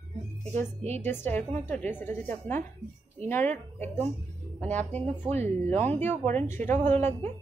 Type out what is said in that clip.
Because এই ড্রেসটা এরকম একটা ড্রেস, এটা যদি আপনার ইনারের একদম মানে আপনি একদম ফুল লং দিয়েও পরেন সেটাও ভালো লাগবে।